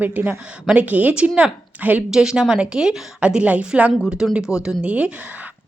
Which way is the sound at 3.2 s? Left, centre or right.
Right.